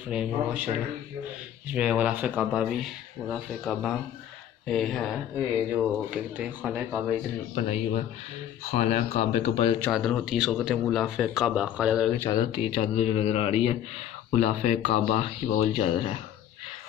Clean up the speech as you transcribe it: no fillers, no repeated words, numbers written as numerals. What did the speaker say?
Frame है माशाअल्लाह। इसमें ग़िलाफ़ काबा भी, ग़िलाफ़ काबा ये है, ये जो क्या कहते हैं खाना काबा इधर बनाई हुआ है। खाना काबे के ऊपर चादर होती है, इसको कहते हैं ग़िलाफ़ काबा। काला कलर की चादर होती है, चादर जो नज़र आ रही है ग़िलाफ़ काबा, ये वो वाली चादर है।